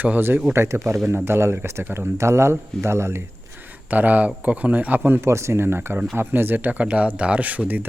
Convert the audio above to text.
সহজেই উঠাইতে পারবেন না দালালের কাছ থেকে, কারণ দালাল দালালি, তারা কখনোই আপন পর চিনে না। কারণ আপনি যে টাকাটা ধার সুদি।